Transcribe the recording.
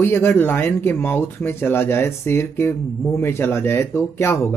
कोई अगर लायन के माउथ में चला जाए, शेर के मुंह में चला जाए तो क्या होगा?